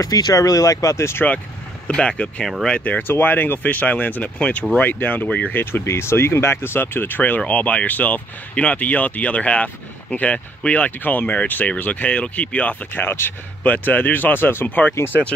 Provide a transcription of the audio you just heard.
Feature I really like about this truck, the backup camera right there. It's a wide angle fisheye lens and it points right down to where your hitch would be. So you can back this up to the trailer all by yourself. You don't have to yell at the other half, okay? We like to call them marriage savers, okay? It'll keep you off the couch. But there's also have some parking sensors.